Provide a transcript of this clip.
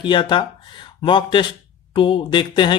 किया था। Mock test 2 देखते हैं।